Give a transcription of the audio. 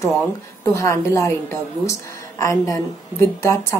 Strong to handle our interviews, and then with that.